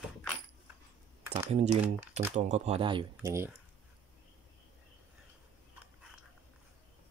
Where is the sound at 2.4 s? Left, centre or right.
Right.